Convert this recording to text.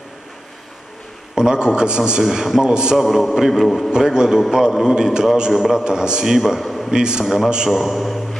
Onako kad sam se malo sabrao, pribrao, pregledao par ljudi i tražio brata Hasiba, nisam ga našao.